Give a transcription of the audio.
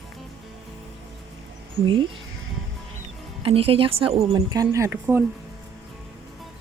หุย อันนี้ก็ยักษ์ซาอุเหมือนกันค่ะทุกคน